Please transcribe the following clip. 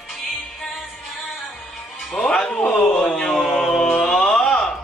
Oh. Aduh, nyo.